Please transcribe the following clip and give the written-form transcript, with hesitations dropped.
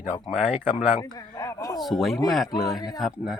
ดอกไม้กำลัง สวยมากเลยนะครับนะ